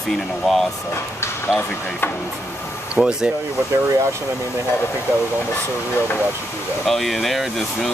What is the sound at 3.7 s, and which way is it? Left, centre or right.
Speech, right.